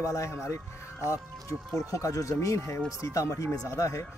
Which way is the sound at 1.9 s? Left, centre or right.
Left.